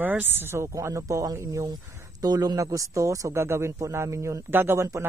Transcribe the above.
So kung ano po ang inyong tulong na gusto, so gagawin po namin yun, gagawan po.